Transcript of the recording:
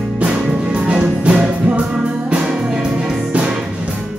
The hour's upon us.